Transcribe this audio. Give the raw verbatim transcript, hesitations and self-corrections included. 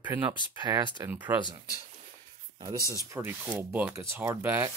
Pinups Past and Present. Now this is a pretty cool book. It's hardback.